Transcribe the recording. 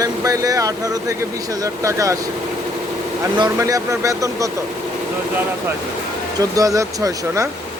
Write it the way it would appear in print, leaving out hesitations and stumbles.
Time পাইলে 18 থেকে 20 হাজার টাকা আসে। আর নর্মালি আপনার বেতন কত? 14,600। 14,600 না?